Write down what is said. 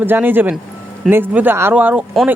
জানিয়ে যাবেন। নেক্সট ভিডিওতে আরও অনেক।